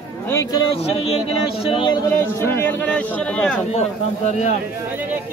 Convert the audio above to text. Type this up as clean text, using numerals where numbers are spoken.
5 ريال، 10 ريال، 10 ريال، 10 ريال، 10 ريال. 5 ريال.